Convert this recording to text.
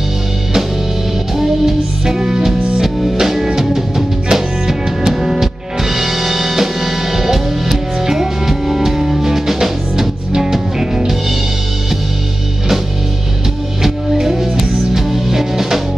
I was thinking something different to say. Like it's broken and it's wrong. Hope the way to spread that.